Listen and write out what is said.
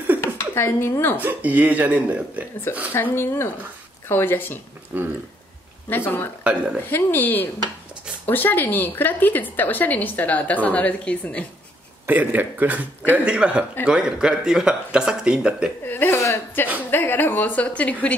担任の家じゃねえんだよって。そう、担任の顔写真。うん。なんかもうありだね。変におしゃれに、クラティって絶対おしゃれにしたらダサなる気すんねん。いやいや、クラティはごめんけど、クラティはダサくていいんだって。でもじゃだからもうそっちに振り。